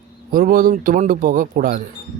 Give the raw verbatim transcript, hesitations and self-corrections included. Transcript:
ஒருபோதும் துவண்டு போகக்கூடாது.